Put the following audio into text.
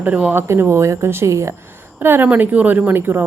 ഒരു വാക്കിന് പോവുകയൊക്കെ ചെയ്യുക. ഒരു അരമണിക്കൂർ ഒരു മണിക്കൂർ.